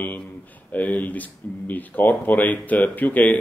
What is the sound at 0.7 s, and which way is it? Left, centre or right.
Speech, left.